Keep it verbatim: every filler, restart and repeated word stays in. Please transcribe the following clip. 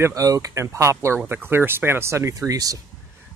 Oak and poplar with a clear span of seventy-three.